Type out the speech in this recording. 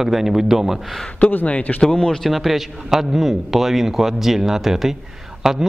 Когда-нибудь дома, то вы знаете, что вы можете напрячь одну половинку отдельно от этой, одну.